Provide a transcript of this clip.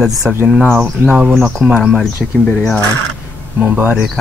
Ndazisavye nabona kumaramarije imbere yabo, mumbabarire.